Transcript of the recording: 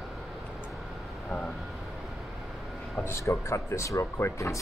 I'll just go cut this real quick and